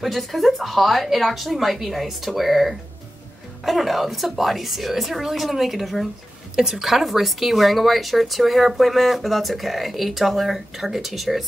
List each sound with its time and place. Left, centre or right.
0.0 s a woman's voice: centre
6.9 s speech: centre